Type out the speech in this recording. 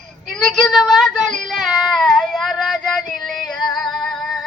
இன்னைக்கு இந்த வாசலில யார் ராஜா இல்லையா?